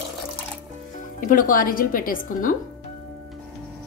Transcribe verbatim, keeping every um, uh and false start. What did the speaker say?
ఇప్పుడు ఒక ఆరు విజిల్ పెట్టేసుకుందాం.